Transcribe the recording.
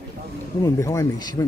The woman behind me, she went